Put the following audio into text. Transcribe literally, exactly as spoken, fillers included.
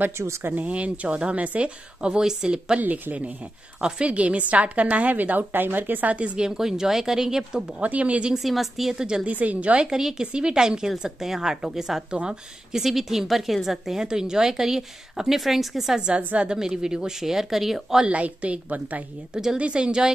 Choose करने हैं इन चौदह में से और वो इस स्लिप पर लिख लेने हैं और फिर गेम स्टार्ट करना है। विदाउट टाइमर के साथ इस गेम को एंजॉय करेंगे तो बहुत ही अमेजिंग सी मस्ती है, तो जल्दी से एंजॉय करिए। किसी भी टाइम खेल सकते हैं हार्टों के साथ, तो हम किसी भी थीम पर खेल सकते हैं, तो एंजॉय करिए। अपने फ्रेंड्स के साथ ज़्यादा से ज़्यादा मेरी वीडियो को शेयर करिए और लाइक तो एक बनता ही है, तो जल्दी से एंजॉय।